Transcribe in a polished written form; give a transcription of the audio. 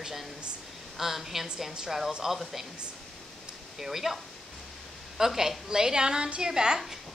Handstand straddles, all the things. Here we go. Okay, lay down onto your back.